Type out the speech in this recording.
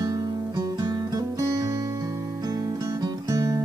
(no speech)